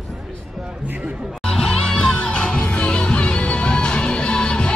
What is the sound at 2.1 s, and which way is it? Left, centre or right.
Music, left.